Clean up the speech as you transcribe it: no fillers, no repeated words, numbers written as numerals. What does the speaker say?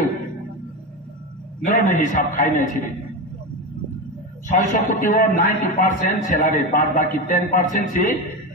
Norokni hisab khainai sini. 600 koti o 90% salary, bad baki 10% si.